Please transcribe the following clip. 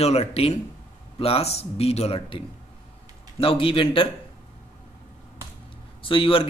$10 plus B $10. Now give enter. So you are